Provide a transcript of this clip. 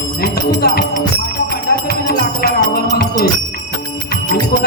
यांची सुद्धा माझ्या मंडळाच्या वतीने लाख लाख आभार मानतोय. आणि कोणा.